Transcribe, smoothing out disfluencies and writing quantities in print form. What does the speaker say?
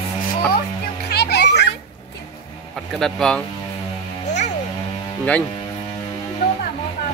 អត់ក្តិតបងញញ។